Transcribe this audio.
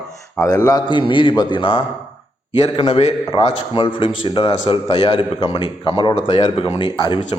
அது எல்லாத்தையும் மீறி பார்த்தீங்கன்னா ஏற்கனவே ராஜ்கமல் ஃபிலிம்ஸ் இன்டர்நேஷ்னல் தயாரிப்பு கம்பெனி, கமலோட தயாரிப்பு கம்பெனி அறிவித்த.